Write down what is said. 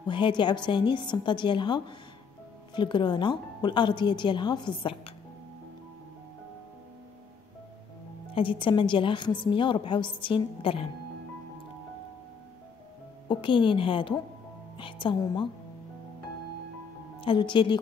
وهذه عاوتاني السمطه ديالها في الكرونه والارضيه ديالها في الزرق. هذه الثمن ديالها 564 درهم. وكاينين هادو حتى هما، هادو ديال les.